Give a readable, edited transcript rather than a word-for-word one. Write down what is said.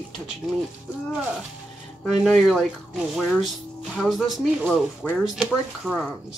Touching meat. Ugh. And I know you're like, well, how's this meatloaf? Where's the breadcrumbs?